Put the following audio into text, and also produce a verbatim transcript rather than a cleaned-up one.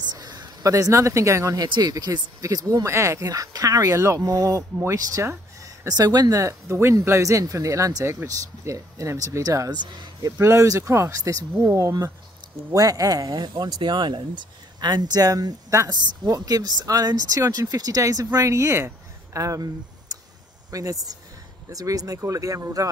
But there's another thing going on here too, because, because warmer air can carry a lot more moisture. And so when the, the wind blows in from the Atlantic, which it inevitably does, it blows across this warm, wet air onto the island. And um, that's what gives Ireland two hundred and fifty days of rain a year. Um, I mean, there's, there's a reason they call it the Emerald Isle.